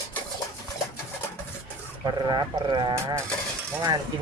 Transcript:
ปลาร้าปลาร้าเมื่อวานกิน